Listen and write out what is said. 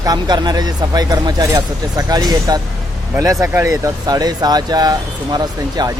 काम करणारे जे सफाई कर्मचारी असतात ते सकाळी येतात, भल्या सकाळी येतात, 6:30च्या सुमारास त्यांची हजेरी.